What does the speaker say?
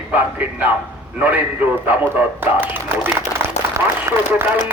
প্রার্থীর নাম নরেন্দ্র দামোদর দাস মোদী। 543।